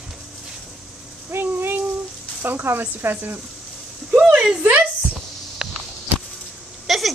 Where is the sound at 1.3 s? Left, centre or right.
Right.